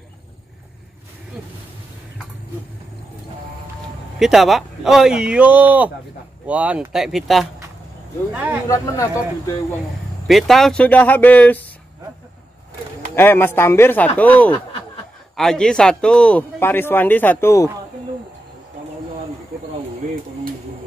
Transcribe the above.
Pita, Pak? Oh iyo. Wah, entek pita. Pita sudah habis. Mas Tambir satu. Aji satu, Pak Riswandi satu.